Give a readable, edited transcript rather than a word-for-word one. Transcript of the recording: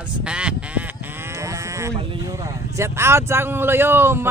Shout out sa akong loyo.